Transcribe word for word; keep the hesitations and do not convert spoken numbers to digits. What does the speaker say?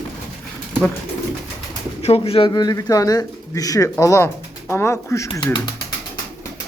Bak. Çok güzel böyle bir tane dişi ala ama kuş güzeli.